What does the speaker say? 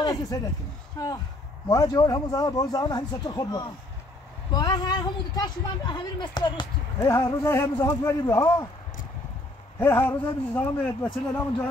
سیدت کنی. باید جوار همون زمان با زمان همین ستر خود بود. باید هر همون تا شما همین مثل روز. هی هر روز هم زمان دوری بود ها. هی هر روز هم زمان بچه لام.